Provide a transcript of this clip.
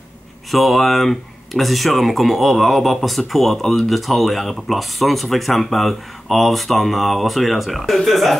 Så regissøren må komme over og bare passe på at alle detaljer er på plass, sånn som for eksempel avstander og så videre og så videre.